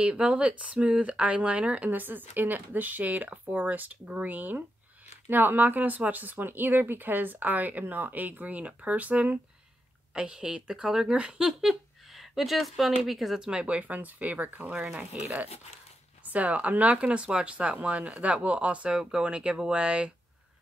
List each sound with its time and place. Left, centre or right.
0.0 s speech: centre
10.1 s speech: centre
11.6 s speech: centre
13.4 s speech: centre